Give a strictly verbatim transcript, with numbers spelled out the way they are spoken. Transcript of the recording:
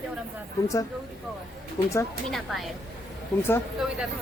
तुमचं? तुमचं? मीना पायल. तुमचं? कविता.